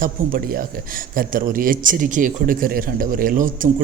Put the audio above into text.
தப்பும்படியாக கர்த்தர் ஒரு எச்சரிக்கையை கொடுக்கிறீர் ஆண்டவரே. லோத்தும்.